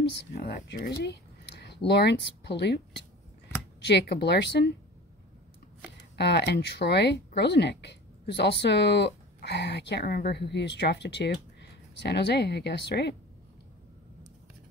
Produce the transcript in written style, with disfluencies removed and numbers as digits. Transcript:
Know that jersey. Lawrence Pilut, Jacob Larson, and Troy Grosenick, who's also, I can't remember who he was drafted to. San Jose, I guess, right?